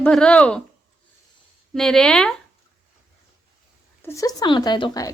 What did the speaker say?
भरव नाही रे, तसंच सांगत आहे तो काय.